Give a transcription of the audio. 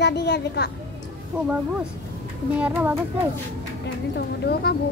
Tadi guys, Kak. Oh, bagus. Punya Yarna bagus guys. Dan tunggu dulu Kak, Bu.